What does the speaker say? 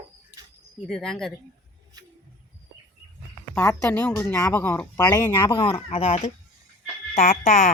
இதுதாங்க அது. பார்த்தோன்னே உங்களுக்கு ஞாபகம் வரும், பழைய ஞாபகம் வரும். அதாவது தாத்தா.